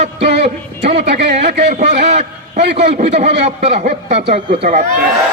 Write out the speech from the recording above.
ছাত্র জনতাকে একের পর এক পরিকল্পিতভাবে আপনারা হত্যাযজ্ঞ চালাচ্ছেন।